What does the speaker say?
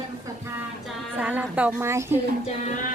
ศรัทธาจ้า ศาลาต่อไม้ เชิญจ้า